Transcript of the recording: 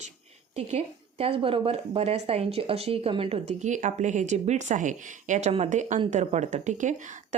ठीक आहे. त्याचबरोबर बऱ्याच ताईंची अशीही कमेंट होती की आपले हे जे बीट्स आहे याच्यामध्ये अंतर पडतं. ठीक आहे. तर